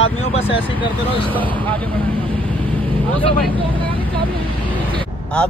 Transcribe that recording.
आदमी हो, बस ऐसे ही करते रहो, इसको आगे बढ़ाएं। आप।